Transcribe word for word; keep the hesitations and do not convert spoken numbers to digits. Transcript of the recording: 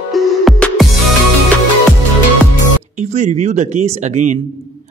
If we review the case again,